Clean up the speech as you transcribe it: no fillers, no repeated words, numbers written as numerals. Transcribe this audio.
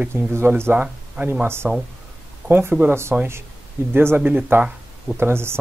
Aqui em visualizar, animação, configurações e desabilitar o transição.